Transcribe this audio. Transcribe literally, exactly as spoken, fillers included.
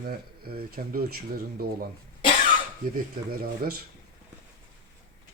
Yine e, kendi ölçülerinde olan yedekle beraber.